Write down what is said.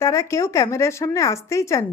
তারা কেউ ক্যামেরার সামনে আসতেই চাননি।